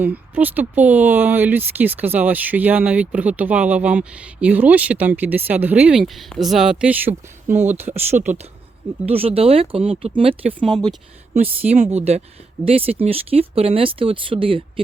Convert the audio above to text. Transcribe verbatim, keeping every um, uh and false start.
Просто по-людськи сказала, що я навіть приготувала вам і гроші, там п'ятдесят гривень, за те, щоб, ну от що тут дуже далеко, ну тут метрів, мабуть, ну сім буде, десять мішків перенести от сюди. Під.